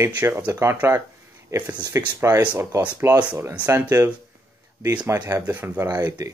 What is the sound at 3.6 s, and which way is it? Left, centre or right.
Speech, right.